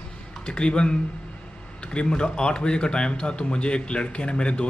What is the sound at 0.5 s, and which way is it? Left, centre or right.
A man's voice, left.